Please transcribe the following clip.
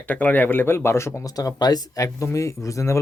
একটা কালারই অ্যাভেলেবেল, 1250 টাকা প্রাইস, একদমই রিজনেবল।